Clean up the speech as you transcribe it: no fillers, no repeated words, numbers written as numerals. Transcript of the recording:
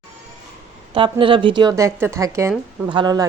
তা আপনারা ভিডিও দেখতে থাকেন, ভালো লাগে।